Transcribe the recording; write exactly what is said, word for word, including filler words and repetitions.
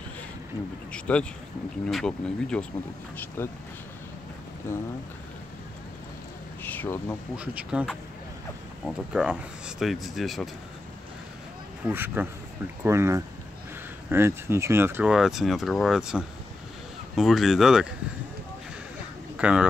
Не буду читать, это неудобное видео смотреть, читать. Так. Еще одна пушечка. Вот такая стоит здесь вот пушка прикольная. Эти, ничего не открывается, не отрывается. Ну, выглядит, да, так? Камера.